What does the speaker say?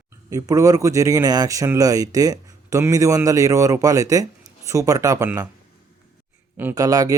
ఇప్పుడు వరకు జరిగిన యాక్షన్లో అయితే 920 రూపాయలు అయితే సూపర్ టాప్ అన్న. ఇంకా అలాగే.